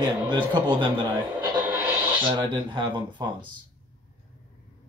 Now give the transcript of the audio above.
Again, there's a couple of them that I didn't have on the fonts.